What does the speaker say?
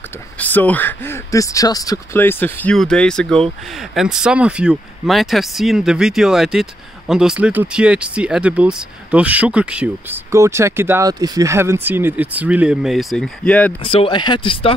So this just took place a few days ago, and some of you might have seen the video I did on those little THC edibles, those Sugarcubes. Go check it out if you haven't seen it, it's really amazing. Yeah, so I had this